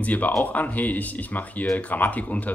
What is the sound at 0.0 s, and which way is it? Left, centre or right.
Speech, left.